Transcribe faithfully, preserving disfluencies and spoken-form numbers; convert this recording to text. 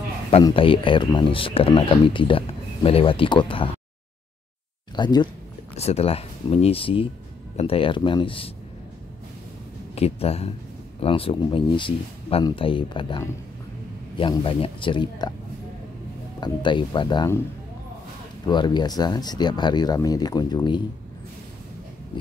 Pantai Air Manis karena kami tidak melewati kota. Lanjut, setelah menyisi Pantai Air Manis, kita langsung menyisi Pantai Padang yang banyak cerita. Pantai Padang luar biasa, setiap hari ramai dikunjungi.